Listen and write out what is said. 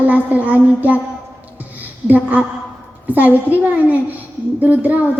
असेल आणि त्या सावित्रीबाईने रुद्र.